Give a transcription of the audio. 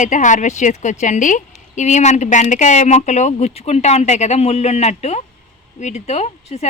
అయితే హార్వెస్ట్ చేసుకోవచ్చండి. ఇవి మనకి బెండకాయ మొక్కలు గుచ్చుకుంటూ ఉంటాయి కదా ముళ్ళు ఉన్నట్టు, వీటితో చూసారు.